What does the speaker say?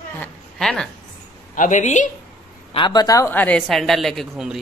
है ना? अब बेबी आप बताओ। अरे सैंडल लेके घूम रही।